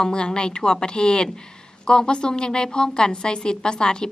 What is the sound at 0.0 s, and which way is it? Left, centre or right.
A woman's voice, left.